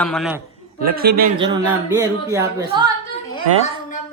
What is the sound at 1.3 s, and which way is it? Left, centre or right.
Speech, centre.